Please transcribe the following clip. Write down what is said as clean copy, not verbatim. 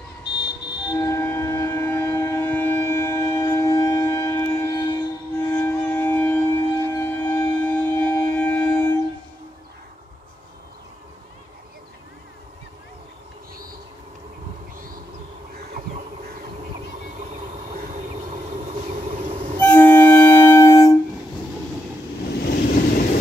(no speech)